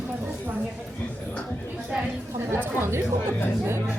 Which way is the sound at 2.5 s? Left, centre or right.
Right.